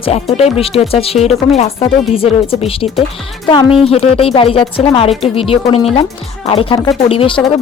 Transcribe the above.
এতটাই বৃষ্টি হচ্ছে, আর সেই রকমই রাস্তাতেও ভিজে রয়েছে বৃষ্টিতে। তো আমি হেঁটে হেঁটেই বাড়ি যাচ্ছিলাম, আর একটু ভিডিও করে নিলাম। আর এখানকার পরিবেশটা দেখো।